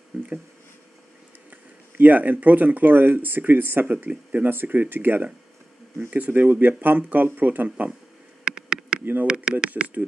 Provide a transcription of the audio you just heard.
Okay. Yeah, and proton and chloride are secreted separately. They're not secreted together. Okay, so there will be a pump called proton pump. You know what? Let's just do